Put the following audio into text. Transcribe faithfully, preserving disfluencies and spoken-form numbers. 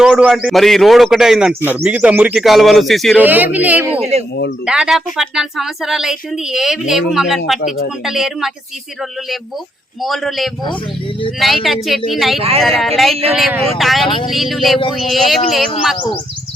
Road అంటే మరి ఈ రోడ్ ఒకటే అయింది అంటున్నారు, మిగతా మురికి కాలువలు, సిసి రోడ్లు ఏవి లేవు. దాదాపు పద్నాలుగు సంవత్సరాలు అవుతుంది, ఏవి లేవు. మమ్మల్ని పట్టించుకుంటలేరు. మాకు సీసీ రోడ్లు లేవు, మోల్రు లేవు, నైట్ వచ్చేటి నైట్ లైట్లు లేవు, తాగనికి నీళ్లు లేవు, ఏవి లేవు మాకు.